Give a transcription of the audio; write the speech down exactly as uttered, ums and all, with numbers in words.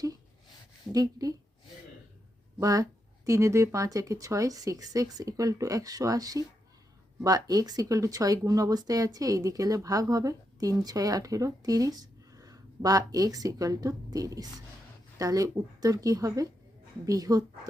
Degree বা তিনে দুই পাঁচ একে ছয় six x equal to একশো আশি বা x equal to ছয় গুণ অবস্থায় আছে এই দিকে এলে ভাগ হবে তিন ছয় আঠেরো তিরিশ বা x equal to তিরিশ তাহলে উত্তর কি হবে বৃহত্তর।